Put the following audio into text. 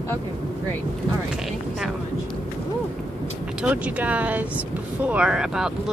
Okay, great. All right, thank you so much. I told you guys before about the